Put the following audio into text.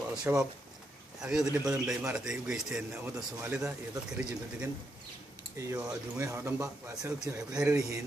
Al-Shabaab xaqiiqdii dhib badan bay maaragtay u geysteen ummadda Soomaalida iyo dadka regionka degan iyo adduunweynaha oo dhanba. Waa saa ogtihiin, waxay ku xiran yihiin.